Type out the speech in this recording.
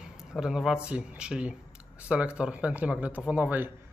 Renowacji, czyli selektor pętli magnetofonowej.